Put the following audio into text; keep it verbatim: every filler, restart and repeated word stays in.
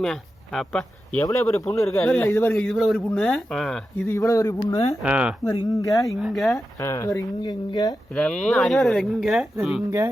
அப்பா, எவ்வளோ பெரிய புண்ணு இருக்கா? பாருங்க, இது பாருங்க, இது இவ்வளோ ஒரு புண்ணு. ஆ. இது இவ்வளோ ஒரு புண்ணு. ஆ. இவர் இங்கே இங்கே, ஆ. இவர் இங்கே இங்கே. இதெல்லாம் இவர் இங்கே, இவர் இங்கே.